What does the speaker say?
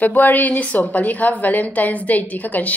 February ni 14 kha Valentine's Day tih kha kan.